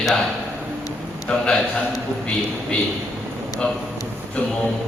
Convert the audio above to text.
ได้ ต้องได้ชั้นทุกปีทุกปีเพราะชั่วโมง